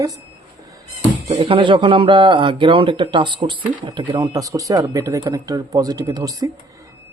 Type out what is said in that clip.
তো এখানে যখন আমরা গ্রাউন্ড একটা টাচ করছি, একটা গ্রাউন্ড টাচ করছি আর ব্যাটারি কানেক্টর পজিটিভে ধরছি।